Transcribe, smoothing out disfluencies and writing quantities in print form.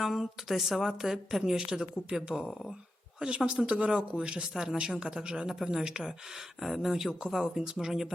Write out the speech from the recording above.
Tutaj sałaty pewnie jeszcze dokupię, bo chociaż mam z tamtego roku jeszcze stare nasionka, także na pewno jeszcze będą kiełkowały, więc może nie.